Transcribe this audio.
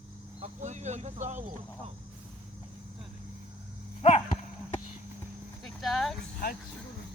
아, 꼬이면 패스하고. 짝짝. 잘 치고.